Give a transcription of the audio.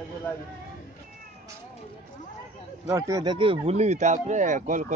ଟିକେ ଦେଖିବି, ବୁଲିବି, ତାପରେ କଲ୍।